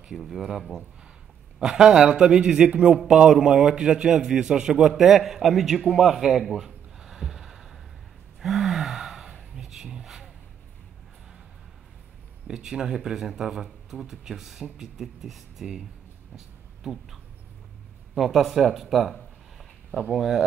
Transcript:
Aquilo, viu? Era bom. Ela também dizia que o meu pau era o maior que já tinha visto. Ela chegou até a medir com uma régua. Betina. Betina representava tudo que eu sempre detestei. Mas tudo. Não, tá certo, tá. Tá bom, é.